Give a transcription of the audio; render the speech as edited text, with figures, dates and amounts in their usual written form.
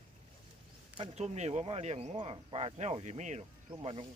คันซุมนี่ว่ามาเลี้ยงงัวปลาแนวสิมีดอกซุมมัน